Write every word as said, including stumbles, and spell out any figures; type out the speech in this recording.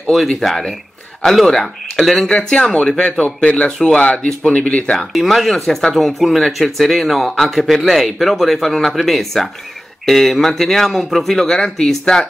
O evitare. Allora, le ringraziamo, ripeto, per la sua disponibilità. Immagino sia stato un fulmine a ciel sereno anche per lei, però vorrei fare una premessa. Eh, manteniamo un profilo garantista.